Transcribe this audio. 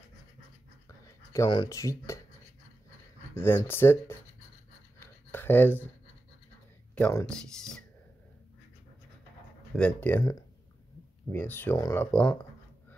48, 27, 13, 46, 21. Bien sûr, on l'a pas.